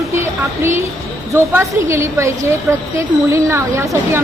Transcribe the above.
ती आपली जोपासली गेली पाहिजे प्रत्येक मुलींना, यासाठी.